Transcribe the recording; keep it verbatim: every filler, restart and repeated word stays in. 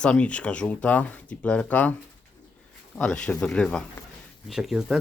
Samiczka żółta, tiplerka, ale się wyrywa. Widzisz, jaki jest ten?